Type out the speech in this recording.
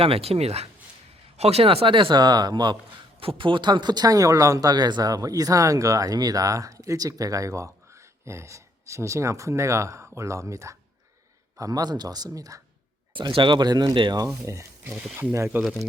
막힙니다. 혹시나 쌀에서 뭐 풋풋한 풋향이 올라온다고 해서 뭐 이상한 거 아닙니다. 일찍 배가이고, 예, 싱싱한 풋내가 올라옵니다. 밥맛은 좋습니다. 쌀 작업을 했는데요. 예, 이것도 판매할 거거든요.